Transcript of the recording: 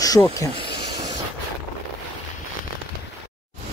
Шоке.